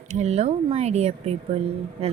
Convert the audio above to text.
Hello my dear people.